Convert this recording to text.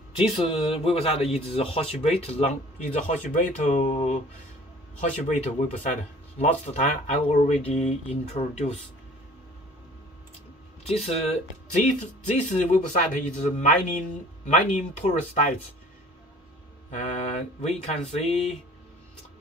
This website is Hoshibet long is Hoshibet website. Last time I already introduced. This website is mining pool sites. We can see.